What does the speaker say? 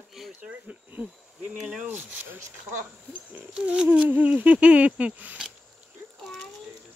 Leave me alone. There's.